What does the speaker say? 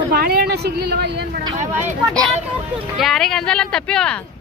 ಬಾಳೆಹಣ್ಣು ಸಿಗ್ಲಿಲ್ಲವ, ಏನ್ ಮಾಡೋಣ? ಯಾರಿಗೆ ಅಂಜಲ್ಲ ಅಂತ ತಪ್ಪಿವ.